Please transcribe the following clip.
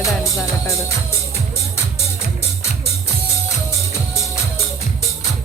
ഡാൻസാണ് കേട്ടോ അത്.